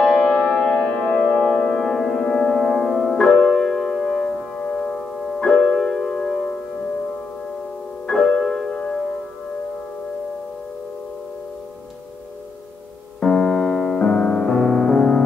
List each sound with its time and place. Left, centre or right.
0.0 s music: centre
8.1 s music: centre
13.2 s music: centre